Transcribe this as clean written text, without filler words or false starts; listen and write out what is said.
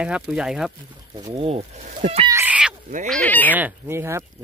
ครับตัวใหญ่ครับโอ้โห นี่ นี่ครับ